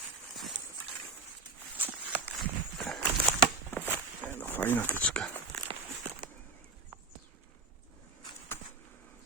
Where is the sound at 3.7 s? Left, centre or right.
Left.